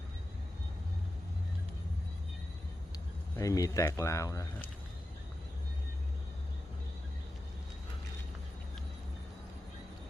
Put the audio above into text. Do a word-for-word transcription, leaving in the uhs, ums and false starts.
ไม่มีแตกราวนะฮะ